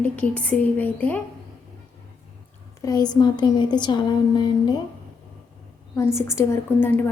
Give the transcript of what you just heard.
Kids ఇవైతే price మాత్రం ఇవైతే చాలా ఉన్నాయండి. 160 వరకు ఉందండి.